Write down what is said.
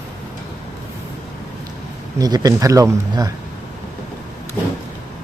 นี่จะเป็นพัดลมนะ